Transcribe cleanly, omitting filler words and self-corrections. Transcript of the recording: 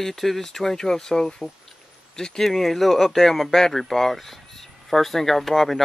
YouTube, this is 2012 Soulful. Just giving you a little update on my battery box. First thing I probably